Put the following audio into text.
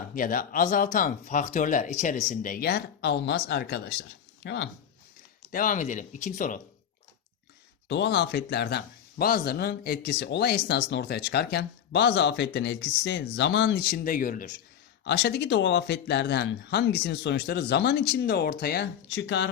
Ya da azaltan faktörler içerisinde yer almaz arkadaşlar. Tamam. Devam edelim. İkinci soru. Doğal afetlerden bazılarının etkisi olay esnasında ortaya çıkarken bazı afetlerin etkisi zaman içinde görülür. Aşağıdaki doğal afetlerden hangisinin sonuçları zaman içinde ortaya çıkar?